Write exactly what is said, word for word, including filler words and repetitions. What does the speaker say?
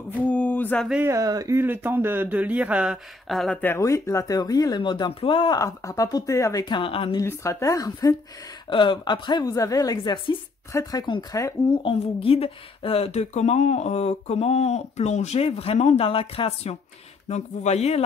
Vous avez euh, eu le temps de, de lire euh, la théorie, la théorie, les modes d'emploi, à, à papoter avec un, un illustrateur en fait. Euh, après, vous avez l'exercice très très concret où on vous guide euh, de comment, euh, comment plonger vraiment dans la création. Donc vous voyez là,